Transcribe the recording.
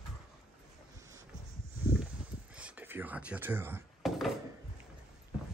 C'est des vieux radiateurs, hein.